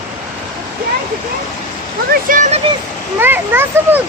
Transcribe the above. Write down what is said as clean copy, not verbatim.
Gel gidelim. Baba şu anda biz nasıl bulduk?